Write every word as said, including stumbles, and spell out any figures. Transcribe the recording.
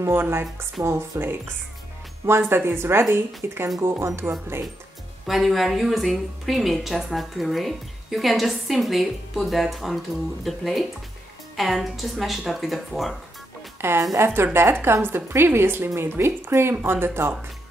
More like small flakes. Once that is ready, it can go onto a plate. When you are using pre-made chestnut puree, you can just simply put that onto the plate and just mash it up with a fork. And after that comes the previously made whipped cream on the top.